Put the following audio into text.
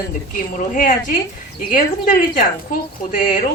느낌으로 해야지 이게 흔들리지 않고 그대로.